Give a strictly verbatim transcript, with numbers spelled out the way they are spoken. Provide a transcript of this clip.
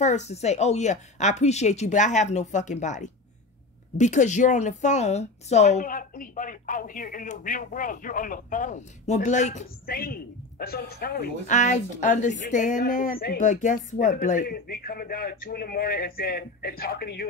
First to say, oh yeah, I appreciate you, but I have no fucking body. Because you're on the phone, so I don't have anybody out here in the real world. You're on the phone. It's Well, Blake, not the same. That's what I'm telling you. I understand that, but guess what, Blake? It's me coming down at two in the morning and saying and talking to you.